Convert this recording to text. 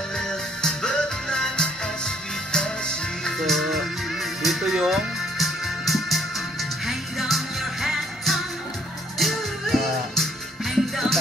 So, dito yung